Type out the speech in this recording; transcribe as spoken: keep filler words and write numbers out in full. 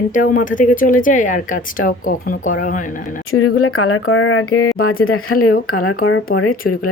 টাও মাথা থেকে চলে যায় আর কাজটাও কখনো করা হয় না। চুড়িগুলো কালার করার আগে বাজে দেখালেও কালার করার পরে চুড়িগুলো।